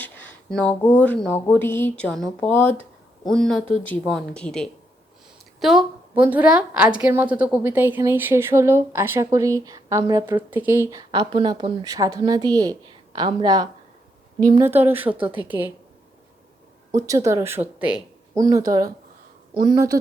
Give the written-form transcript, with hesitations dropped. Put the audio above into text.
নগর নগরী জনপদ উন্নত জীবন ঘিরে। তো বন্ধুরা, আজকের মতো তো কবিতা এখানেই শেষ হলো। আশা করি আমরা প্রত্যেকেই আপন আপন সাধনা দিয়ে আমরা নিম্নতর সত্য থেকে উচ্চতর সত্যে, উন্নত।